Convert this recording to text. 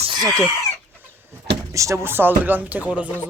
Satı. İşte bu saldırgan bir tek horozumuz.